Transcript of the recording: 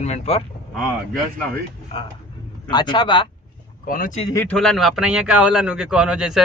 पर। हाँ, गैस ना हुई। अच्छा बा, कोनो चीज हिट होला नु, अपना यहाँ का होला नु कि कोनो जैसे।